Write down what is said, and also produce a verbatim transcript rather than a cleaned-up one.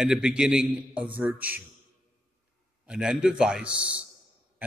and a beginning of virtue, an end of vice,